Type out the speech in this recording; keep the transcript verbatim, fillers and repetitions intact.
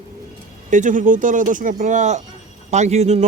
এই চোখের কবুতর দর্শক আপনারা পাখি কিন্তু।